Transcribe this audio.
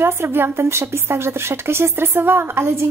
Raz robiłam ten przepis, także troszeczkę się stresowałam, ale dzięki